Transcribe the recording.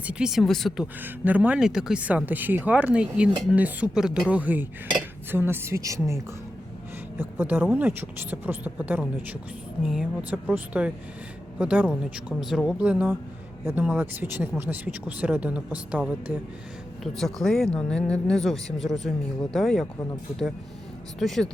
28 висоту. Нормальний такий Санта, ще й гарний і не супер дорогий. Це у нас свічник. Як подаруночок, чи це просто подаруночок? Ні, оце просто подаруночком зроблено. Я думала, як свічник, можна свічку всередину поставити. Тут заклеєно, не зовсім зрозуміло, да, як воно буде. 160.